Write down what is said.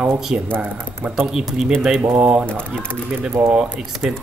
າຂຽນວ່າມັນຕ້ອງ implement ໄດ້ບໍ່ເນາະ implement ໄດ້ບໍ່ extend.